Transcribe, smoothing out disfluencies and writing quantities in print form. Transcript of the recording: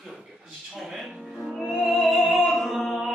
해볼게요. 다시 처음에.